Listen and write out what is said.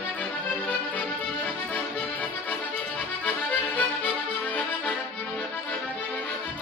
(no speech)